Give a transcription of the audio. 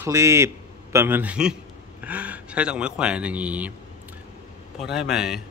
คลีบประมาณนี้ ใช้จากไม้แขวนอย่างนี้ พอได้ไหม?